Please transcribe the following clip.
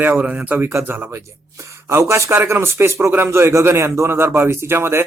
पर्यावरण यांचा विकास झाला पाहिजे. अवकाश कार्यक्रम, स्पेस प्रोग्राम जो आहे गगनयान 2022, तिच्यामध्ये.